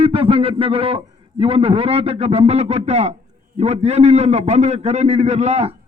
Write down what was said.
ಸಂಘಟನೆಗಳು ಈ ಒಂದು ಹೋರಾಟಕ್ಕೆ ಬೆಂಬಲ ಕೊಟ್ಟ ಇವತ್ತೇನಿಲ್ಲ ಒಂದು ಬಂದ್ ಕರೆ ನೀಡಿದಿರಲ್ಲ.